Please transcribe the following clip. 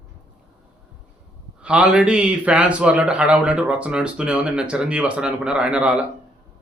Already fans వాళ్ళు అంటే హడావుడు అంటే రచ్చ నడుస్తూనే ఉంది. నిన్న చిరంజీవి వస్తాడు అనుకున్నారు, ఆయన రాలా.